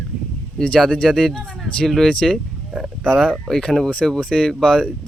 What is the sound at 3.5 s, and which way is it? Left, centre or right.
Speech, centre.